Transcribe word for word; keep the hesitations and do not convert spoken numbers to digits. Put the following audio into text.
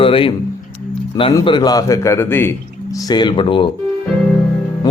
நண்பர்களாக கருதி செயல்படுவோம்.